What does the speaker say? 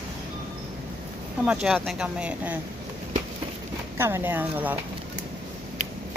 How much y'all think I'm at now? Comment down below.